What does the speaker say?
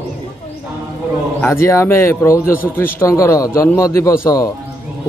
ଆଜି ଆମେ ପ୍ରଭୁ ଯୀଶୁ ଖ୍ରୀଷ୍ଟଙ୍କର ଜନ୍ମ ଦିବସ।